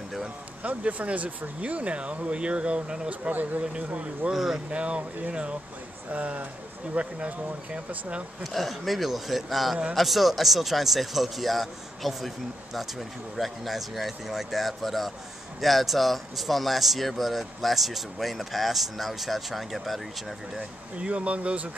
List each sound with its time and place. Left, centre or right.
0.6 s speech: right
4.3 s speech: centre
4.6 s speech: right
8.5 s speech: centre
13.4 s speech: centre
21.0 s speech: right